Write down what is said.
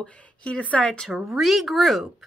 He decided to regroup.